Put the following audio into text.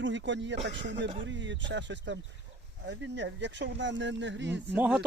Другі коні є так, що вони буріють, ще щось там. А він ні, якщо вона не гріється. Мого.